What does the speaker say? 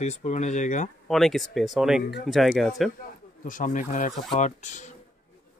Huge পরিমাণে জায়গা, অনেক স্পেস, অনেক জায়গা আছে। তো সামনে এখানে একটা পার্ট।